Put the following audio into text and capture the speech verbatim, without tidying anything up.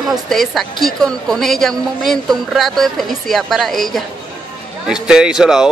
A ustedes aquí con, con ella, un momento, un rato de felicidad para ella. Usted hizo la